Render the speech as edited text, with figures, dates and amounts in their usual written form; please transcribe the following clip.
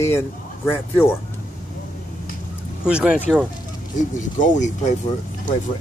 And Grant Fuhr. Who's Grant Fuhr? He was a goalie. Played for.